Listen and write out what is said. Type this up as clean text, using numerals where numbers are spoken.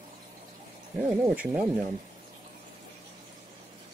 Yeah, I know what your num-num.